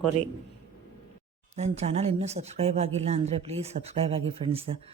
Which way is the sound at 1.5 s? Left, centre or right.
Right.